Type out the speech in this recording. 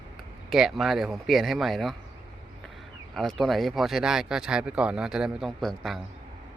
แกะมาเดี๋ยวผมเปลี่ยนให้ใหม่เนาะ อะไรตัวไหนที่พอใช้ได้ก็ใช้ไปก่อนเนาะจะได้ไม่ต้องเปลืองตังค์